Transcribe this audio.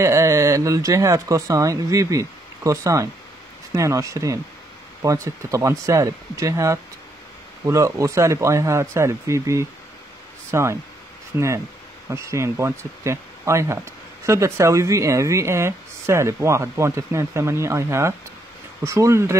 لل j hat cosine VB cosine 22.6، طبعا سالب j hat وسالب i hat سالب VB sine 22.6 i hat. شو بدها تساوي؟ VA، VA سالب 1.28 i hat. وشو؟